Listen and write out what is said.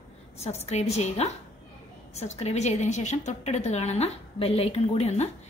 Subscribe ചെയ്യുക. Subscribe ചെയ്തതിന് ശേഷം തൊട്ടടുത്ത് കാണുന്ന ബെല്ലൈക്കൺ കൂടി ഒന്ന്